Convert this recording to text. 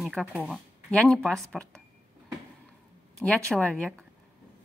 Никакого. Я не паспорт. Я человек.